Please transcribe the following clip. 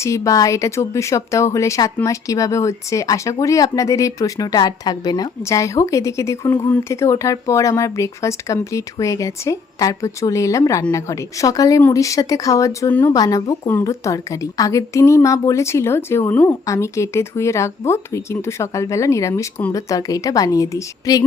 বা এটা 24 সপ্তাহ হলে 7 মাস কিভাবে হচ্ছে, আশা করি আপনাদের এই প্রশ্নটা আর থাকবে না। যাই হোক, এদিকে দেখুন ঘুম থেকে ওঠার পর আমার ব্রেকফাস্ট কমপ্লিট হয়ে গেছে। তারপর চলে এলাম রান্নাঘরে। সকালে মুড়ির সাথে খাওয়ার জন্য বানাবো কুমড়োর তরকারি। আগের দিনই মা বলেছিল যে অনু, আমি কেটে ধুয়ে রাখবো, তুই কিন্তু সকালবেলা নিরামিষ কুমড়োর তরকারিটা বানিয়ে দিস.